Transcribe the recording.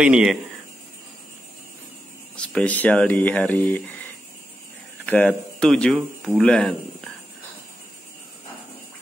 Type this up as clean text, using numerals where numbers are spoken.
Ini ya. Spesial di hari ke-7 bulan.